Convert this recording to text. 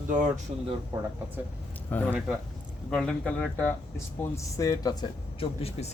সুন্দর সুন্দর প্রোডাক্ট আছে। যেমন একটা গোল্ডেন কালার একটা স্পুন সেট আছে, 24 পিস।